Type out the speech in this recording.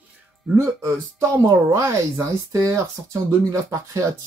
Le Storm Rise, un STR sorti en 2009 par Creative.